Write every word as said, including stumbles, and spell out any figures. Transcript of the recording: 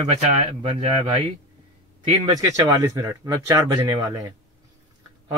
बचा बन जाए भाई तीन बज के चवालीस मिनट, मतलब चार बजने वाले हैं। और।